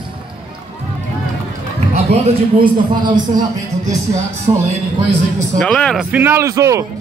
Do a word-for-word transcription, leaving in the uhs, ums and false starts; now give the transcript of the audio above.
A banda de música fará o encerramento desse ato solene com a execução. Galera, finalizou.